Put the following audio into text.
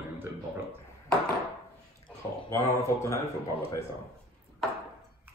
En gång till bara för att. Ja, var har de fått den här ifrån, Paula Fejsan?